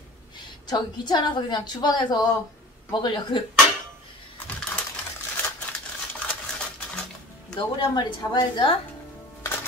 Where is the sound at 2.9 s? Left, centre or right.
Left.